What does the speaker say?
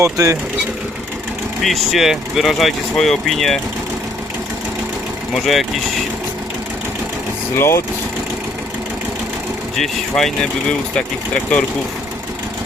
Piszcie, wyrażajcie swoje opinie. Może jakiś zlot gdzieś fajny by był z takich traktorków.